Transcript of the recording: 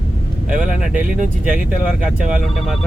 ఎవరైనా ఢిల్లీ నుంచి జగిత్యాల వరకు వచ్చే వాళ్ళు ఉంటే మాత్రం.